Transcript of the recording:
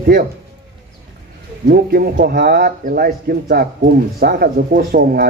Tiu. Nu Kimkhohat, alias Kimcha, kum 1950